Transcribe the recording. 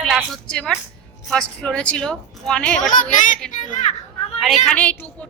Class হচ্ছে এবার first ফ্লোরে ছিল ওয়ানে, এবার টু এ সেকেন্ড ফ্লোরে। আর এখানে এই 2।